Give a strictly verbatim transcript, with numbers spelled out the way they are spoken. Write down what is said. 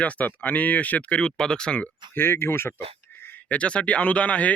असतात आणि शेतकरी उत्पादक संघ हे घेऊ शकतात. याच्यासाठी अनुदान आहे.